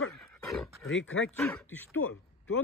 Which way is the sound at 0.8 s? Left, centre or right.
Left.